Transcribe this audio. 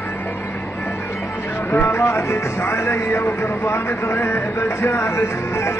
غلاتك علي وقربان دريبه جابت.